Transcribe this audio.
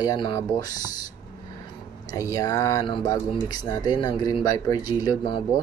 Ayan mga boss. Ayan ang bagong mix natin ng Green Viper G-Load mga boss.